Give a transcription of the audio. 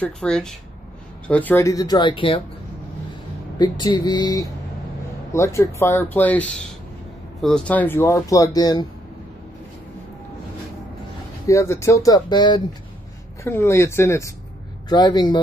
Fridge, so it's ready to dry camp. Big TV, electric fireplace for those times you are plugged in. You have the tilt-up bed. Currently it's in its driving mode.